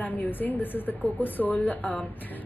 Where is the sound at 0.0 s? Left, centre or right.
Left.